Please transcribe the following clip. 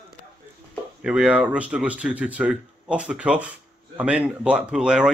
Here we are, Russ Douglas 222, off the cuff. I'm in Blackpool Aero.